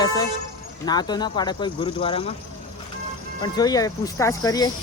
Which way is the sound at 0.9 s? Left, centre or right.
Centre.